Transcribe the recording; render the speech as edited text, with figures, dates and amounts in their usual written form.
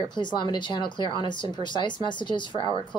Please allow me to channel clear, honest, and precise messages for our